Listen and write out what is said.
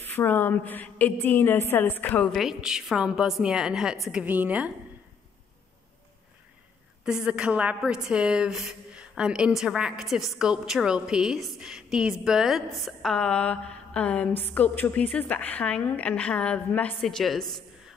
From Edina Selaskovic from Bosnia and Herzegovina. This is a collaborative, interactive sculptural piece. These birds are sculptural pieces that hang and have messages.